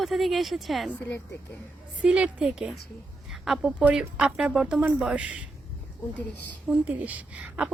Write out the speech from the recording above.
কোথা থেকে এসেছেন? সিলেট থেকে। সিলেট থেকে। জি। আপু, আপনার বর্তমান বয়স? 29। 29। আপু।